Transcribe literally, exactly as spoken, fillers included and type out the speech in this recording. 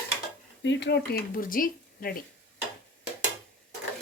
Beetroot egg bhurji ready.